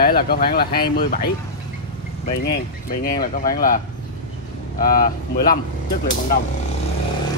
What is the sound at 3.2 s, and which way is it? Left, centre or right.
Speech, left.